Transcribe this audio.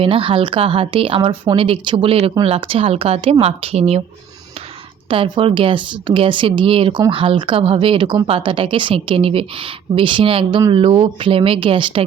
না, হালকা হাতেই, আমার ফোনে দেখছো বলে এরকম লাগছে, হালকা হাতে মাখিয়ে নিও। তারপর গ্যাসে দিয়ে এরকম হালকাভাবে এরকম পাতাটাকে সেঁকে নিবে, বেশি না, একদম লো ফ্লেমে গ্যাসটা।